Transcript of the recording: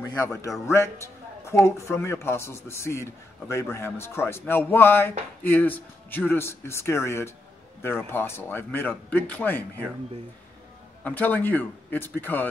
We have a direct quote from the apostles, the seed of Abraham is Christ. Now, why is Judas Iscariot their apostle? I've made a big claim here. I'm telling you, it's because